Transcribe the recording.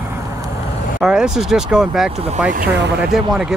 All right, this is just going back to the bike trail, but I did want to get